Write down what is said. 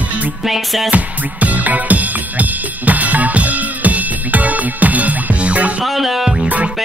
Makes us harder.